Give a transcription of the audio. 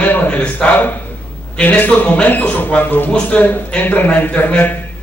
En el estado, que en estos momentos o cuando gusten entren a internet.